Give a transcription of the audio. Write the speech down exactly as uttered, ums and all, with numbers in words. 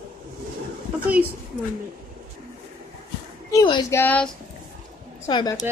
I thought you said, wait a minute. Anyways, guys, sorry about that.